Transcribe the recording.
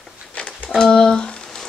Og.